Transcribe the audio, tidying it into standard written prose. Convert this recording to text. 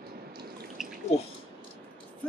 Oh.